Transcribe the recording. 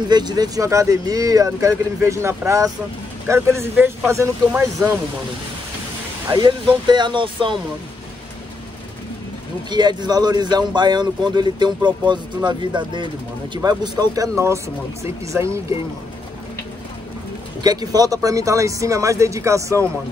Me vejam dentro de uma academia, não quero que eles me vejam na praça. Quero que eles me vejam fazendo o que eu mais amo, mano. Aí eles vão ter a noção, mano, do que é desvalorizar um baiano quando ele tem um propósito na vida dele, mano. A gente vai buscar o que é nosso, mano, sem pisar em ninguém, mano. O que é que falta pra mim tá lá em cima é mais dedicação, mano.